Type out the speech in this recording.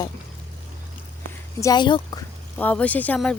যাই হোক, অবশেষে আমার।